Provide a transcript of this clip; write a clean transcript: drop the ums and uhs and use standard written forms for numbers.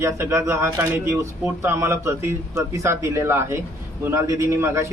या सगळ्या ग्राहकांनी जी उत्स्फूर्त आम्हाला प्रतिसाद दिलेला आहे, मृणाल दिदींनी मगाशी.